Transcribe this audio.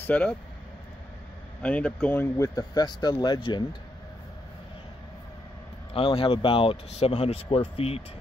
Setup, I end up going with the Festa Legend. I only have about 700 square feet.